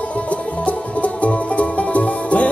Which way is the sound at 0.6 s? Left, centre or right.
Left.